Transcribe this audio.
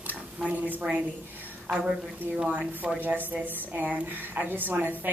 My name is Brandy. I work with you on For Justice, and I just want to thank